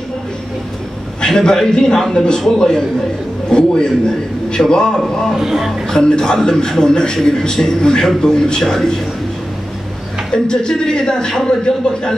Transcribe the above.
إحنا بعيدين عنه بس والله يمنا وهو يمنا. شباب خلينا نتعلم شلون نعشق الحسين ونحبه ونمشي عليه. انت تدري إذا تحرك قلبك يعني.